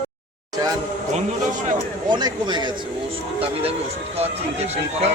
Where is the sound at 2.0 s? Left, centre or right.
Centre.